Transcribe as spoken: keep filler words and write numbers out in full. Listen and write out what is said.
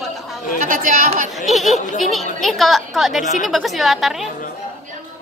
Kata Cewek Ahmad. Ih, ih, ini, ih kalau kalau dari sini bagus di latarnya.